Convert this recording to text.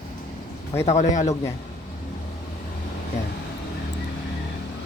Pakita ko lang yung alog niya. Yan.